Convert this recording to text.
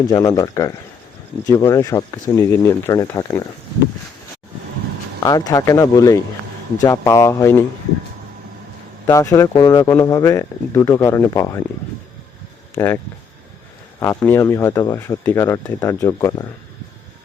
জানা দরকার, জীবনে সব কিছু নিজের নিয়ন্ত্রণে থাকে না। আর থাকে না বলেই যা পাওয়া হয়নি তা আসলে কোনো না কোনোভাবে দুটো কারণে পাওয়া হয়নি। এক, আপনি আমি হয়তোবা সত্যিকার অর্থে তার যোগ্য না।